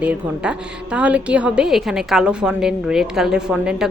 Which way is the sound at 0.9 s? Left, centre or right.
Centre.